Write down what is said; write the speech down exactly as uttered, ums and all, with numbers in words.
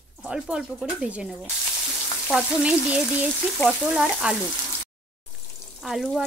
অল্প অল্প করে ভেজে নেব। প্রথমেই দিয়ে দিয়েছি পটল আর আলু। আলু আর।